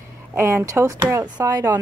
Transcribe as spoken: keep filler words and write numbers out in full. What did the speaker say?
And toaster outside on.